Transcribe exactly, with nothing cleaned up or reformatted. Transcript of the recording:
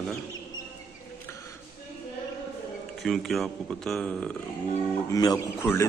क्योंकि आपको पता है वो मैं आपको खुरले।